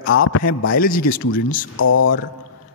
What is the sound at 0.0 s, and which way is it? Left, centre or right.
Speech, left.